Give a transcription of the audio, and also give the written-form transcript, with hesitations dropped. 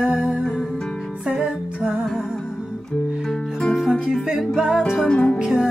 C'est toi, le refrain qui fait battre mon cœur.